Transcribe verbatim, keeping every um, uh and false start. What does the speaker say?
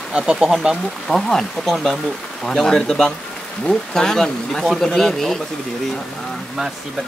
Apa pohon bambu? Pohon. Oh, pohon bambu. Yang udah Pohon bambu. Ditebang? Bukan, Oh, bukan. Di masih pohon beneran. Berdiri. Oh, masih berdiri. Heeh. Masih.